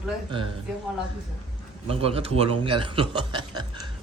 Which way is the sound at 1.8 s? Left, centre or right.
Right.